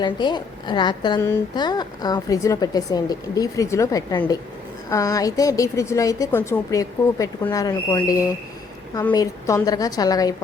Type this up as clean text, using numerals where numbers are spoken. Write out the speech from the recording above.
అంటే రాత్రంతా ఫ్రిడ్జ్లో పెట్టేసేయండి, డీప్ ఫ్రిడ్జ్లో పెట్టండి. అయితే డీప్ ఫ్రిడ్జ్లో అయితే కొంచెం ఇప్పుడు ఎక్కువ పెట్టుకున్నారనుకోండి, మీరు తొందరగా చల్లగా అయిపోతుంది.